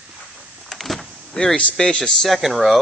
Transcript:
Very spacious second row.